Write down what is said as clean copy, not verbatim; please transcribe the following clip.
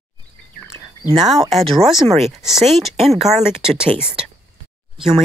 Now add rosemary, sage and garlic to taste. You may